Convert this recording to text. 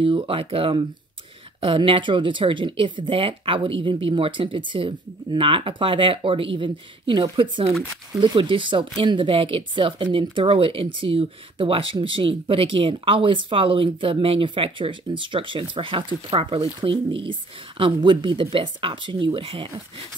Like a natural detergent. If that, I would even be more tempted to not apply that, or to even, you know, put some liquid dish soap in the bag itself and then throw it into the washing machine. But again, always following the manufacturer's instructions for how to properly clean these would be the best option you would have.